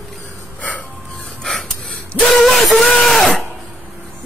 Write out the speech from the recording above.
Get away from here!